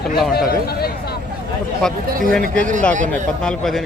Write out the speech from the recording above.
పిల్ల ఉంటుంది. 15 కేజీలు దాకా ఉన్నాయి, 14-15.